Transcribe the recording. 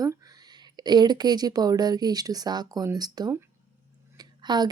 2 kg ಪೌಡರ್ಗೆ ಇಷ್ಟು ಸಾಕು ಅನ್ನಿಸ್ತು. ಹಾಗೆ.